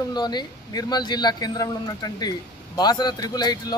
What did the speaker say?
లోని నిర్మల్ జిల్లా కేంద్రంలో ఉన్నటువంటి బాసర IIITలో.